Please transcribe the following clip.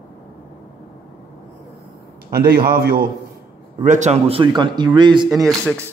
And there you have your rectangle. So you can erase any excess.